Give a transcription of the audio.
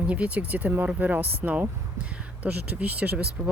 Nie wiecie, gdzie te morwy rosną, to rzeczywiście, żeby spróbować.